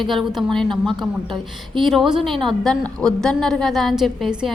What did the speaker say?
చేయగలుగుతామనే నమ్మకం ఉంటుంది. ఈరోజు నేను వద్దన్నారు కదా అని చెప్పేసి.